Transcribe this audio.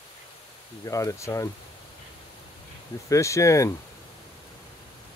You got it, son. You're fishing.